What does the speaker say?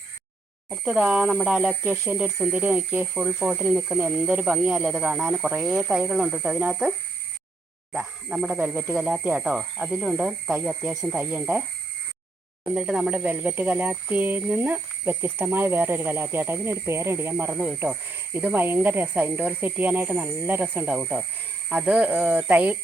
അടുത്തതാ നമ്മുടെ അലക്കേഷ്യന്റെ ഒരു സുന്ദരി നോക്കിയേ, ഫുൾ പോട്ടിൽ നിൽക്കുന്ന എന്തൊരു ഭംഗിയല്ലേ ഇത് കാണാൻ. കുറേ തൈകളുണ്ട് കേട്ടോ അതിനകത്ത്. ഇതാ നമ്മുടെ വെൽവെറ്റ് കലാത്തിയ കേട്ടോ, അതിലുണ്ട് തൈ, അത്യാവശ്യം തൈയുണ്ട്. എന്നിട്ട് നമ്മുടെ വെൽവെറ്റ് കലാത്തിയിൽ നിന്ന് വ്യത്യസ്തമായ വേറൊരു കലാത്തിയ കേട്ടോ. ഇതിനൊരു പേരുണ്ട്, ഞാൻ മറന്നു കേട്ടോ. ഇത് ഭയങ്കര രസമാണ്, ഇൻഡോർ സെറ്റ് ചെയ്യാനായിട്ട് നല്ല രസമുണ്ടാവും കേട്ടോ. അത് തൈ.